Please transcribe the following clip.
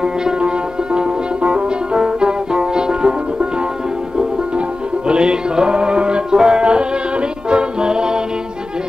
Well, he called it for any for many's the day.